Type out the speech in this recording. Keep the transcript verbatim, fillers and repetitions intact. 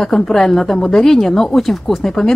Как он правильно там ударение, но очень вкусный помидор.